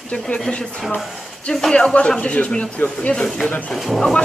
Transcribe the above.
Dziękuję. Kto się wstrzymał? Dziękuję. Ogłaszam 10 minut. Jeden. Jeden przeciw. Ogłaszam.